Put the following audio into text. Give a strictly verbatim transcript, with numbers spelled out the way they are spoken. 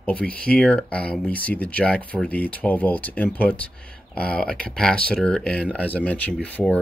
Over here, um, we see the jack for the twelve volt input, uh, a capacitor, and as I mentioned before,